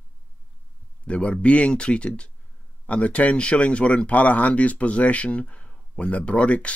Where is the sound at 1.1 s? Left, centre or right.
Left.